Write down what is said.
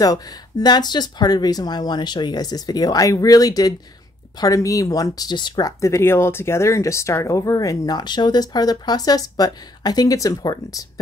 So that's just part of the reason why I want to show you guys this video. I really did, part of me wanted to just scrap the video altogether and just start over and not show this part of the process, but I think it's important.